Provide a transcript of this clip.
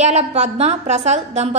Padma Prasad దంపతులు.